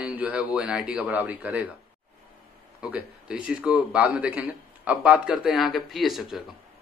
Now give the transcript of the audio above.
जो है वो NIT का बराबरी करेगा। ओके, तो इस चीज़ को बाद में देखेंगे। अब बात करते हैं यहाँ के फी स्ट्रक्चर का।